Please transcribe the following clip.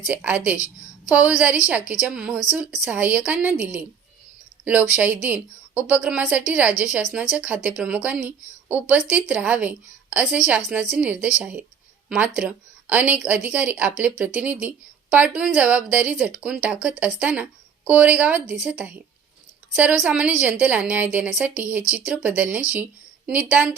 आदेश फौजदारी शाखेच्या महसूल सहाय्यकांना दिले. लोकशाही दिन उपक्रमासाठी राज्य शासनाच्या खातेप्रमुखांनी उपस्थित राहावे असे शासनाचे निर्देश आहेत. मात्र अनेक अधिकारी आपले प्रतिनिधी पाठवून जबाबदारी झटकून टाकत असताना कोरेगावात दिसत आहे. सर्वसामान्य जनतेला न्याय देण्यासाठी हे चित्र बदलण्याची नितांत.